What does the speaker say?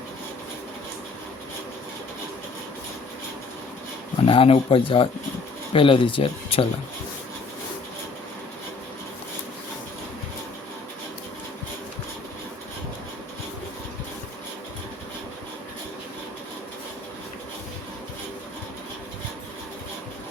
અને આને ઉપર પહેલેથી છે છેલ્લા.